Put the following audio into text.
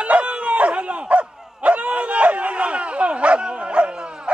Ana ngai hala! Ana ngai hala!